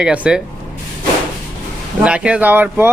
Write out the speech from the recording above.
গেছে। রাখে যাওয়ার পর।